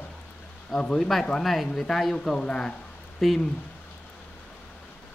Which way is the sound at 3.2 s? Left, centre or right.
Centre.